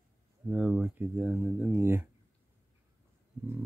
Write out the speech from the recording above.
Bravo kedi, anladım, ye.